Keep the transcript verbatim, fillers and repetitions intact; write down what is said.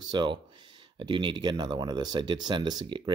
So I do need to get another one of this. I did send this to get great.